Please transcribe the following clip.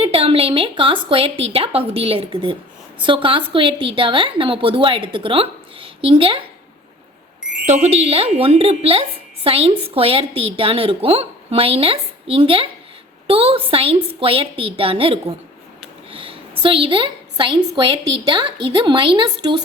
டேர்ம்லையுமே cos square theta பகுதியில் இருக்குது. So cos square தீட்டாவை நம்ம பொதுவாக எடுத்துக்கிறோம். இங்கே தொகுதியில் 1 plus sine square தீட்டான்னு இருக்கும், மைனஸ் இங்கே two sine square தீட்டான்னு இருக்கும். ஸோ இது sine square theta, இது மைனஸ் டூ.